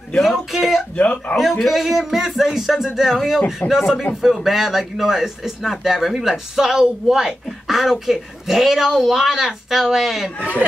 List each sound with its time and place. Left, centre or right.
0.2 s speech: centre
0.9 s speech: left
1.4 s speech: centre